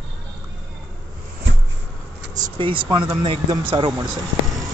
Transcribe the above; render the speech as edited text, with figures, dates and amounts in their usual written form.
Space પણ તમને એકદમ સારો મળશે.